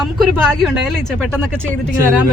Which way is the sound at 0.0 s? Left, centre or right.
Centre.